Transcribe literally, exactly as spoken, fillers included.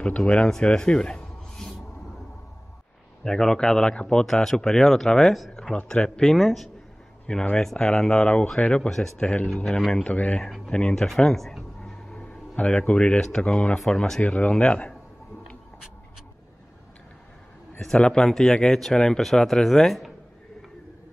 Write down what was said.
Protuberancia de fibra. Ya he colocado la capota superior otra vez con los tres pines y una vez agrandado el agujero, pues este es el elemento que tenía interferencia. Ahora voy a cubrir esto con una forma así redondeada. Esta es la plantilla que he hecho en la impresora tres D.